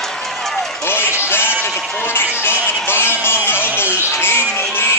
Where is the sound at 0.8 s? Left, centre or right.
Left.